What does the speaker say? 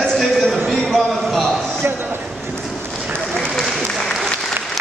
Let's give them a big round of applause.